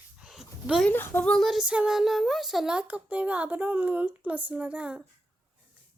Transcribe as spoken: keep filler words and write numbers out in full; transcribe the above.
Böyle havaları sevenler varsa like atmayı ve abone olmayı unutmasınlar ha.